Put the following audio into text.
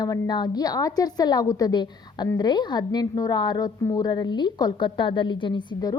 ದಿನವನ್ನಾಗಿ ಆಚರಿಸಲಾಗುತ್ತದೆ. ಅಂದರೆ 1863ರಲ್ಲಿ ಕೋಲ್ಕತ್ತಾದಲ್ಲಿ ಜನಿಸಿದರು.